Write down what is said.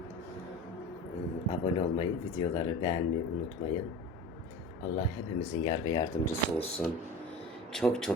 Abone olmayı, videoları beğenmeyi unutmayın. Allah hepimizin yar ve yardımcısı olsun. Çok çok.